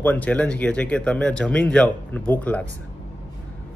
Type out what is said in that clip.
Open challenge કહે છે કે તમે જમીન જાઓ અને ભૂખ લાગશે.